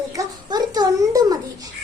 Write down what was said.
ഒരു തൊണ്ട് മതി.